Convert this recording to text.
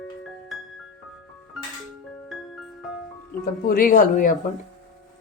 आता पुरी घालूया आपण.